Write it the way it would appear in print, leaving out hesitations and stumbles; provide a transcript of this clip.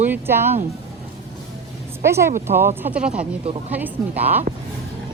물장 스페셜부터 찾으러 다니도록 하겠습니다.